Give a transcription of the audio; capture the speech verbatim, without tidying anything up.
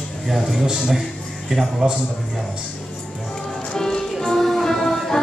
Για να τελειώσουμε και να απολαύσουμε τα παιδιά μας.